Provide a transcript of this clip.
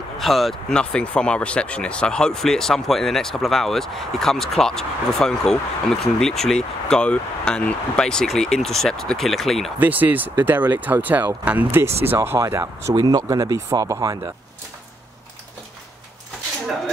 Heard nothing from our receptionist, so hopefully at some point in the next couple of hours he comes clutch with a phone call and we can literally go and basically intercept the killer cleaner. This is the derelict hotel and this is our hideout, so we're not going to be far behind her. Hello.